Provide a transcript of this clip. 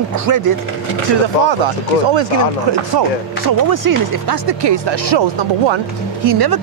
Credit to the Father. He's always giving credit. So what we're seeing is, if that's the case, that shows, number one, he never